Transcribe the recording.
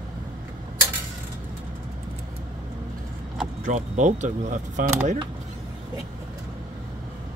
Drop the bolt that we'll have to find later.